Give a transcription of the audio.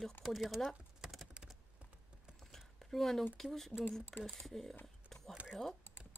Le reproduire là. Plus loin, donc vous placez 3 blocs.